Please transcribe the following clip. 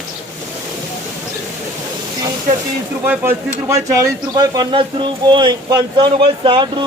330 रुपये, 35 रुपये, 40 रुपये, 50 रुपये, 55 रुपये, 60.